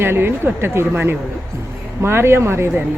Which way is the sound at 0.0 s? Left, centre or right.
Right.